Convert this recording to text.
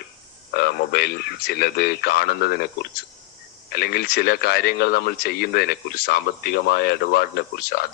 Mobile ചിലത് കാണുന്നതിനെ കുറിച്ച്, അല്ലെങ്കിൽ ചില കാര്യങ്ങൾ നമ്മൾ ചെയ്യുന്നതിനെ കുറിച്ച്, സാമ്പത്തികമായ ഇടപാടിനെ കുറിച്ച്.